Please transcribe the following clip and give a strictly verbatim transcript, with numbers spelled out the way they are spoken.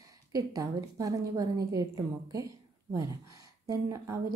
കിട്ടാം, അവർ പറഞ്ഞ് പറഞ്ഞ് കേട്ടുമൊക്കെ വരാം. Then അവർ.